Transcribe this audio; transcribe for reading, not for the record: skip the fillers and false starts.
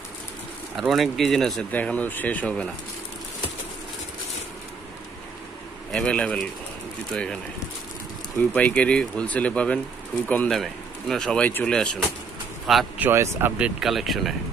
আর অনেক ডিজাইন আছে, দেখানো শেষ হবে না। অ্যাভেলেবেল জুতো এখানে খুবই পাইকারি হোলসেলে পাবেন খুবই কম দামে। আপনারা সবাই চলে আসুন first choice update কালেকশনে।